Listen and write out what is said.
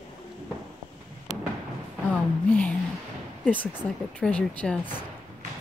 Oh man, this looks like a treasure chest.